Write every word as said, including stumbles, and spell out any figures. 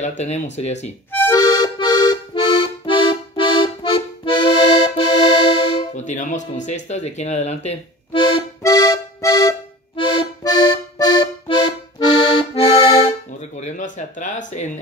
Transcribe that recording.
La tenemos, sería así. Continuamos con sextas de aquí en adelante. Vamos recorriendo hacia atrás en,